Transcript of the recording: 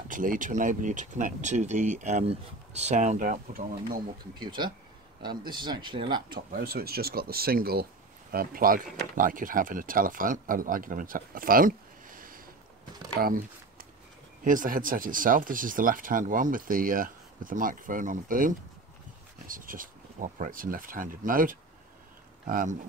Actually, to enable you to connect to the sound output on a normal computer. This is actually a laptop though, so it's just got the single plug like you'd have in a telephone, like you'd have in a phone. Here's the headset itself. This is the left-hand one with the microphone on a boom. Yes, it just operates in left-handed mode.